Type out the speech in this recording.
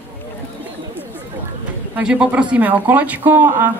Takže poprosíme o kolečko a